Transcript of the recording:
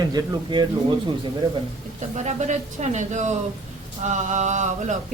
જેટલું કે એટલું ઓછું છે, બરાબર ને? એ તો બરાબર જ છે ને. જો બોલો.